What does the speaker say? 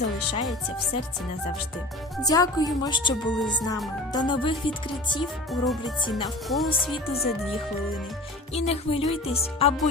Залишається в серці назавжди. Дякуємо, що були з нами. До нових відкриттів у рубриці «Навколо світу за 2 хвилини». І не хвилюйтесь, а